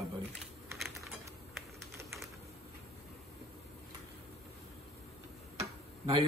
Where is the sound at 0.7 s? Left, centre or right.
Centre.